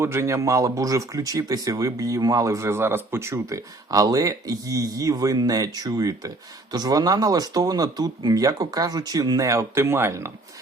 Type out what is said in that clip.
Мала б уже включитися, ви б її мали вже зараз почути, але її ви не чуєте. Тож вона налаштована тут, м'яко кажучи, не оптимально.